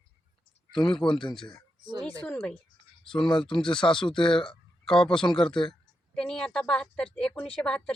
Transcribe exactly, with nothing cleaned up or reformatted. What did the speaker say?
तुम्ही कोण त्यांचे? मी सूनबाई. सून, मग तुमचे सासू ते केव्हापासून करते? त्यांनी आता बहात्तर एकोणीसशे बहात्तर.